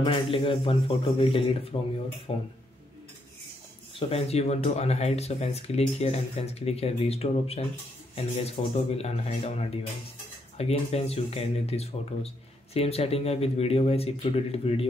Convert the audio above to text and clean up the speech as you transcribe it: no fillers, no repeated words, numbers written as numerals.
Permanently guys, one photo will delete from your phone. So friends, you want to unhide, so friends click here and friends click here restore option, and guys photo will unhide on a device. Again friends, you can use these photos. Same setting with video guys. If you delete video